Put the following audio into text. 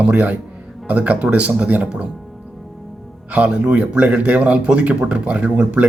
தலைமுறையாய் அது கர்த்தருடைய சந்ததி எனப்படும். ஹல்லேலூயா. பிள்ளைகள் தேவனால் போதிக்கப்பட்டிருப்பார்கள். உங்கள் பிள்ளை.